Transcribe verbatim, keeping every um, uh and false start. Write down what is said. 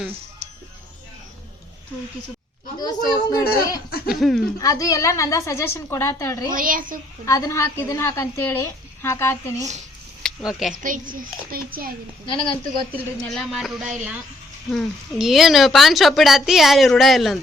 ಇದು ಸೋಪ್ ನೋಡ್ರಿ. ಅದು ಎಲ್ಲ ನಂದ ಸಜೆಷನ್ ಕೊಡಾತಾಳ್ರಿ, ಅದನ್ನ ಹಾಕ್ ಇದನ್ನ ಹಾಕ್ ಅಂತೇಳಿ ಹಾಕಾತೀನಿ. ಓಕೆ. ನನಗಂತೂ ಗೊತ್ತಿಲ್ರಿ, ಇದನ್ನೆಲ್ಲ ಮಾಡಿ ರೂಢ ಇಲ್ಲ. ಹ್ಞೂ, ಏನು ಪಾನ್ ಶಾಪ್ ಇಡಾತಿ, ಯಾರು ರೂಢ ಇಲ್ಲ ಅಂತ.